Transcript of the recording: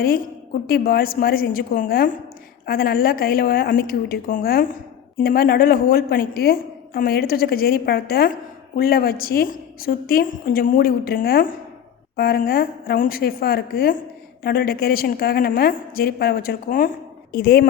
மாதிரி குட்டி பால்ஸ் மாதிரி செஞ்சுக்கோங்க. அதை நல்லா கையில் அமுக்கி விட்டுக்கோங்க. இந்த மாதிரி நடுவில் ஹோல் பண்ணிவிட்டு நம்ம எடுத்து வச்சுருக்க ஜெரி பழத்தை உள்ளே வச்சு சுற்றி கொஞ்சம் மூடி விட்டுருங்க. பாருங்கள், ரவுண்ட் ஷேஃபாக இருக்குது. நடுவில் டெக்கரேஷனுக்காக நம்ம ஜெரி பழம் வச்சுருக்கோம். இதே.